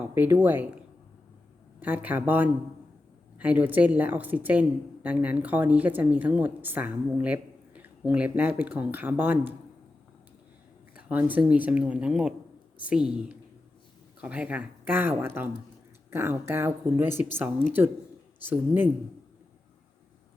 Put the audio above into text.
อบไปด้วยธาตุคาร์บอน ไฮโดรเจน และออกซิเจน ดังนั้นข้อนี้ก็จะมีทั้งหมด 3 วงเล็บ วงเล็บแรกเป็นของคาร์บอน คาร์บอนซึ่งมีจำนวนทั้งหมด 4 ขออภัยค่ะ 9 อะตอม ก็เอา 9 คูณด้วย 12.01